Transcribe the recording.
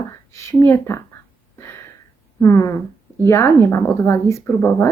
Śmietana. Ja nie mam odwagi spróbować.